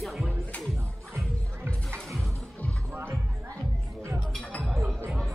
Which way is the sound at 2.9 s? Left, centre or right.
Right.